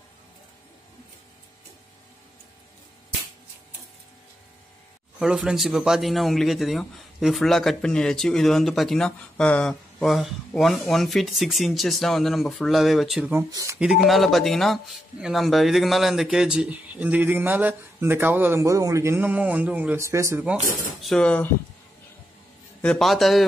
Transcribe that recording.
Hello friends, இப்போ பார்த்தீங்கன்னா உங்களுக்கே தெரியும் இது ஃபுல்லாக கட் பண்ணியாச்சு. இது வந்து பார்த்தீங்கன்னா 1 feet 6 inches தான் வந்து நம்ம ஃபுல்லாகவே வச்சுருக்கோம். இதுக்கு மேலே பார்த்தீங்கன்னா நம்ம இதுக்கு மேலே இந்த கேஜி இந்த இதுக்கு மேலே இந்த கவர் வரும்போது உங்களுக்கு இன்னமும் வந்து உங்களுக்கு ஸ்பேஸ் இருக்கும். ஸோ இதை பார்த்தாவே.